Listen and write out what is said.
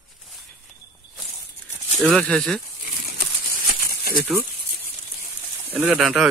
এইবিলাক চাইছে, এইটো এনেকুৱা ডাঁটা।